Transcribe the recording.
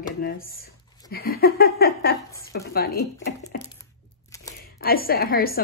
Goodness. That's so funny. I sent her some.